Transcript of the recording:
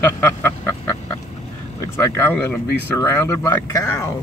Looks like I'm going to be surrounded by cows.